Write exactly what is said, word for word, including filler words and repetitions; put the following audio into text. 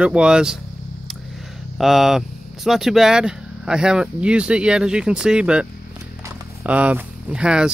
It was. Uh, it's not too bad. I haven't used it yet, as you can see, but uh, it has.